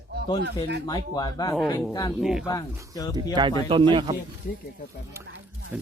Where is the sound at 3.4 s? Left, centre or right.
Centre.